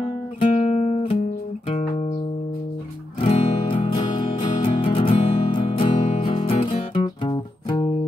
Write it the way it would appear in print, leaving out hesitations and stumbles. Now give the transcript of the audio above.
(no speech)